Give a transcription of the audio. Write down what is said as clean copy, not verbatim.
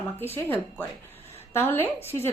আমাকে সে হেল্প করে। তাহলে সে যে